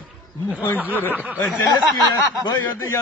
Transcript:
Mă jur, înțeles că e, bă, eu.